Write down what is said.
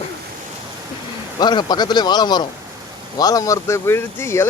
பாருங்க, பக்கத்துலேயே வாழை மரம். வாழை மரத்தை பிடிச்சி இலை.